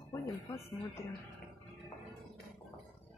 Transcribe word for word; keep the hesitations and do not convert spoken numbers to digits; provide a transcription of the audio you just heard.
Ходим, посмотрим.